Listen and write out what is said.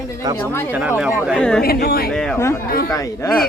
ครับผม ฉะนั้นแล้วผู้ใดเบิ่งคลิปนี้แล้ว คันอยู่ใกล้เด้อ